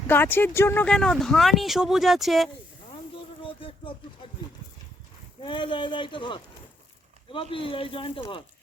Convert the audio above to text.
গাছের জন্য কেন ধানই সবুজ আছে। ধান তো রোদ একটু একটু থাকবি। এই ধর, এ বাপি, এই জয়েন্টটা ধর।